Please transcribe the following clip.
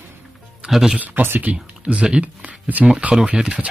هذا الجزء البلاستيكي الزائد يتم إدخاله في هذه الفتحة.